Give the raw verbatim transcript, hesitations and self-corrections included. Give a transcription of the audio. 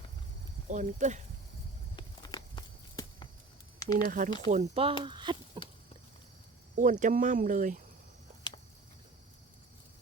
อ่อนตัว นี่นะคะทุกคนป้าด อ้วนจะม่ำเลย